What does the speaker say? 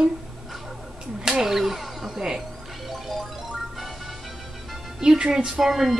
Hey, okay. You transform into